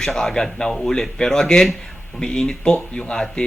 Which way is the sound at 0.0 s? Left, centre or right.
Centre.